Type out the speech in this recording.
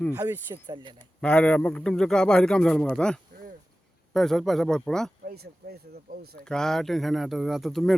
हवेत शेत चाललेला आहे. बाहेर मग तुमचं का बाहेर काम झालं मग आता? पैसाच पैसा भरपूर हा. पैसा पैसाचा पाऊस आहे. काय टेन्शन नाही आता. आता तुम्ही.